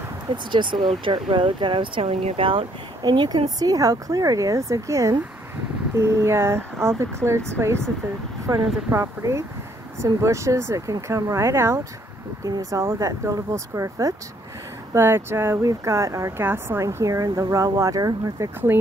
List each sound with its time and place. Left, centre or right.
0.5 s speech: right
8.9 s speech: right
12.4 s speech: right
12.8 s speech: right
15.0 s speech: right
16.3 s speech: right
18.7 s speech: right